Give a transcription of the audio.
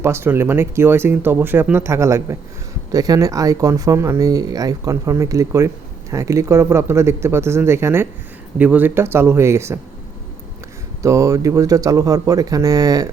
Password মানে KYC কিন্তু অবশ্যই আপনার থাকা লাগবে। তো এখানে I confirm, আমি আই কনফার্মে ক্লিক করি। হ্যাঁ, ক্লিক করার পর আপনারা দেখতে পাচ্ছেন যে এখানে ডিপোজিটটা চালু হয়ে গেছে। তো ডিপোজিটটা চালু হওয়ার পর এখানে